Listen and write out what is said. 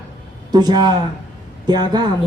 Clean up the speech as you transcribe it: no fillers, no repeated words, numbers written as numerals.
तुझ्या त्यागामुळे.